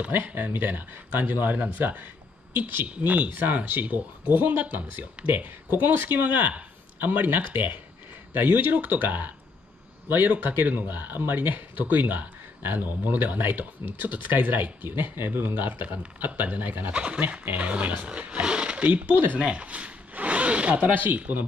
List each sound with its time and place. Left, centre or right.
0.1 s a man's voice: right
16.9 s speech: right
18.9 s speech: right
19.4 s speech: right